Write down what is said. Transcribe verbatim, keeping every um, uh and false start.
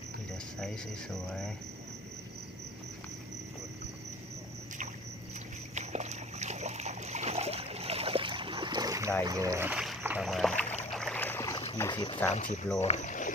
มีแต่ไซส์สวยๆ ได้เยอะครับประมาณ ยี่สิบสามสิบโล